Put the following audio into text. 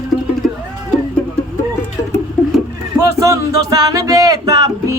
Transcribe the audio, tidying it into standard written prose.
পছন্দ সান বেতাবি।